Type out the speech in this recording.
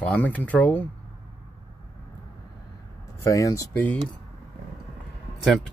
Climate control, fan speed, temperature.